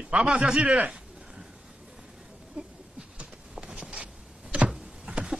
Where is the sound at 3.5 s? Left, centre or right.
Centre.